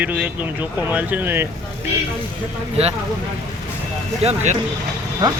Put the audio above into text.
જીરું એકદમ ચોખ્ખો માલ છે ને. કેમ છે? હા.